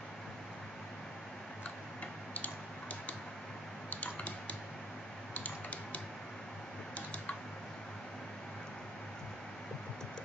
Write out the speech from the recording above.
(no speech)